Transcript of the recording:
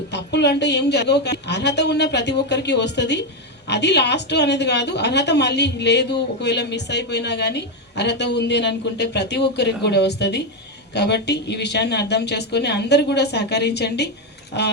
తప్పులు అంటూ ఏం జరగవు, కానీ అర్హత ఉన్న ప్రతి ఒక్కరికి వస్తుంది. అది లాస్ట్ అనేది కాదు. అర్హత మళ్ళీ లేదు, ఒకవేళ మిస్ అయిపోయినా కానీ అర్హత ఉంది అని అనుకుంటే ప్రతి ఒక్కరికి కూడా వస్తుంది. కాబట్టి ఈ విషయాన్ని అర్థం చేసుకొని అందరు కూడా సహకరించండి.